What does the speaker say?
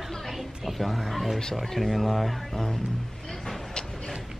I'm feeling hangover, so I can't even lie.